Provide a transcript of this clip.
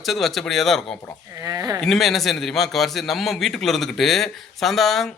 வச்சது வச்சபடியாக தான் இருக்கும். அப்புறம் இனிமே என்ன செய்யணும் தெரியுமா? வரிசை நம்ம வீட்டுக்குள்ள இருந்துக்கிட்டு சாந்தா.